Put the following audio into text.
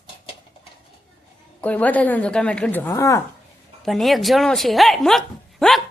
કોઈ બતાવી દો તો કમેન્ટ કરજો. હા, પણ એક જણો છે. હે મક મક.